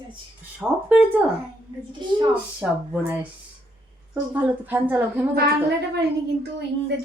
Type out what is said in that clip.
সব পেরেছো? হ্যাঁ, ইংরেজিটা সব। সর্বনাশ, খুব ভালো তো। ফ্যান চালাও, ঘেমে গেছো তো। বাংলাটা পারিনি, কিন্তু ইংরেজি।